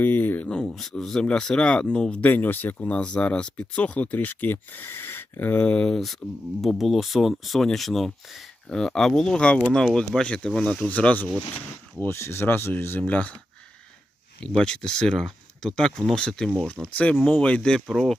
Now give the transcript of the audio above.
Ну, земля сира, ну, вдень ось як у нас зараз підсохло трішки, бо було сонячно. А волога, вона, от бачите, вона тут зразу, ось зразу земля, як бачите, сира. То так вносити можна. Це мова йде про